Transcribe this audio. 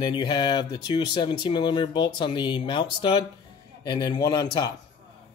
Then you have the two 17 millimeter bolts on the mount stud, and then one on top.